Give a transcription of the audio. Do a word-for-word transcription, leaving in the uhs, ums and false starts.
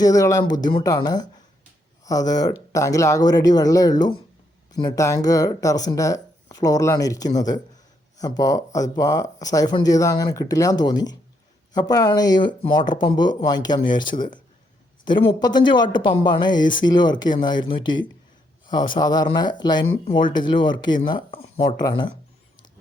ചെയ്ത് കളയാൻ ബുദ്ധിമുട്ടാണ്. അത് ടാങ്കിലാകെ ഒരടി വെള്ളമേ ഉള്ളൂ. പിന്നെ ടാങ്ക് ടെറസിന്റെ ഫ്ലോറിലാണ് ഇരിക്കുന്നത്. അപ്പോൾ അതിപ്പോൾ സൈഫൺ ചെയ്താൽ അങ്ങനെ കിട്ടില്ല എന്ന് തോന്നി. അപ്പോഴാണ് ഈ മോട്ടോർ പമ്പ് വാങ്ങിക്കാമെന്ന് വിചാരിച്ചത്. ഇതൊരു മുപ്പത്തഞ്ച് വാട്ട് പമ്പാണ്. എ സിയിൽ വർക്ക് ചെയ്യുന്ന ഇരുന്നൂറ്റി സാധാരണ ലൈൻ വോൾട്ടേജിൽ വർക്ക് ചെയ്യുന്ന മോട്ടറാണ്.